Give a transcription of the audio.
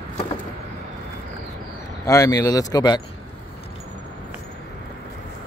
All right, Mila, let's go back.